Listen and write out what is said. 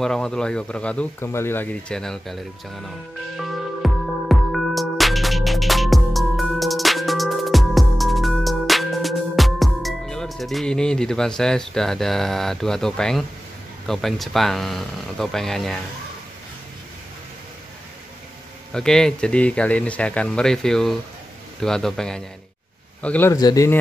Warahmatullahi wabarakatuh. Kembali lagi di channel Galeri Bujang Anom. Oke lur, jadi ini di depan saya sudah ada dua topeng, topeng Jepang, topengannya. Oke, jadi kali ini saya akan mereview dua topengannya ini. Oke lur, jadi ini